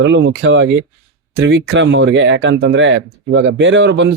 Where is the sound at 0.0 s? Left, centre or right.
Right.